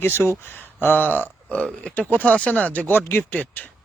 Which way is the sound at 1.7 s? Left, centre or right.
Centre.